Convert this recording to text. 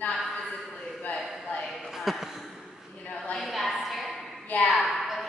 Not physically, but like, you know, like faster? Yeah. Okay.